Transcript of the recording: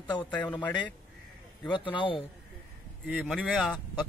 ಒತ್ತಾಯವನ್ನು ಮಾಡಿ ಇವತ್ತು ನಾವು ಈ ಮನವಿಯ ಪತ್ರ.